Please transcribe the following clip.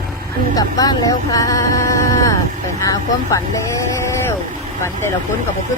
กลับบ้านแล้วค่ะ ไปหาความฝันแล้ว ฝันแต่ละคนก็บ่คือ